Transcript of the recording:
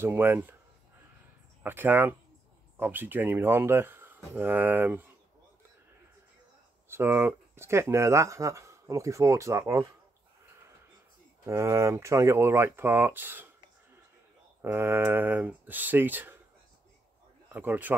And when I can, obviously genuine Honda. So it's getting there. That I'm looking forward to that one. Trying to get all the right parts. The seat, I've got to try.